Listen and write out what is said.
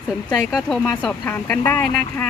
สนใจก็โทรมาสอบถามกันได้นะคะ